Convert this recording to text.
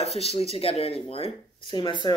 Officially together anymore. Same as Sarah.